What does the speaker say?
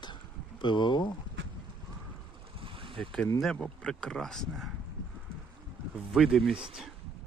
ПВО. Яке небо прекрасне. Видимість.